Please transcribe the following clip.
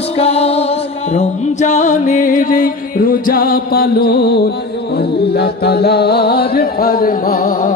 রমজানের রোজা পালন আল্লাহ তাআলার ফরমান।